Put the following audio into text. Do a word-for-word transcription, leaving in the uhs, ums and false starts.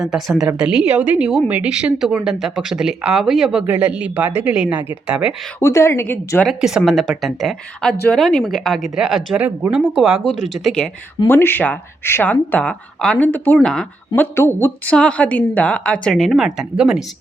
ಸಂದರ್ಭದಲ್ಲಿ ಯಾವುದೇ ನೀವು ಮೆಡಿಷನ್ ತಗೊಂಡಂಥ ಪಕ್ಷದಲ್ಲಿ ಅವಯವಗಳಲ್ಲಿ ಬಾಧೆಗಳೇನಾಗಿರ್ತವೆ, ಉದಾಹರಣೆಗೆ ಜ್ವರಕ್ಕೆ ಸಂಬಂಧಪಟ್ಟಂತೆ ಆ ಜ್ವರ ನಿಮಗೆ ಆಗಿದ್ದರೆ ಆ ಜ್ವರ ಗುಣಮುಖವಾಗೋದ್ರ ಜೊತೆಗೆ ಮನುಷ್ಯ ಶಾಂತ, ಆನಂದಪೂರ್ಣ ಮತ್ತು ಉತ್ಸಾಹದಿಂದ ಆಚರಣೆಯನ್ನು ಮಾಡ್ತಾನೆ. ಗಮನಿಸಿ.